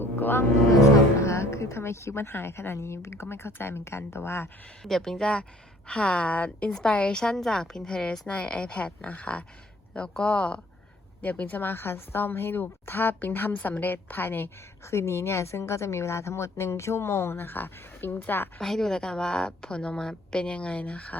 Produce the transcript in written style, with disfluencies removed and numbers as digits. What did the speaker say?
กล้องโทรศัพท์นะคะ คือทำไมคลิปมันหายขนาดนี้ปิงก็ไม่เข้าใจเหมือนกัน แต่ว่าเดี๋ยวปิงจะหา inspiration จาก Pinterest ใน iPad นะคะ แล้วก็ เดี๋ยวปิงจะมา custom ให้ดู ถ้าปิงทำสำเร็จภายในคืนนี้เนี่ย ซึ่งก็จะมีเวลาทั้งหมด 1 ชั่วโมงนะคะ ปิงจะให้ดูแล้วกันว่าผลออกมาเป็นยังไงนะคะ